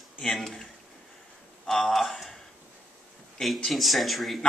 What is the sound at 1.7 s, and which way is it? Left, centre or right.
Speech, centre.